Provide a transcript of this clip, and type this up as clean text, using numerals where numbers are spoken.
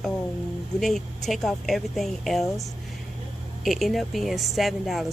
When they take off everything else, it ended up being $7.